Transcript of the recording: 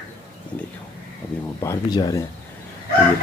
देखो अभी वो बाहर भी जा रहे हैं। तो ये।